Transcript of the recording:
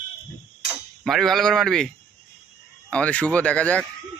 মারবি, ভালো করে মারবি। আমাদের শুভ, দেখা যাক।